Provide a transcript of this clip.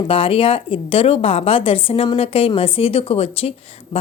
భార్య ఇద్దరూ బాబా దర్శనమునకై మసీదుకు వచ్చి.